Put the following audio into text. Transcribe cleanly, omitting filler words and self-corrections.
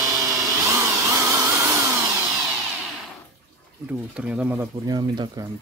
Aduh, ternyata mata bornya minta ganti.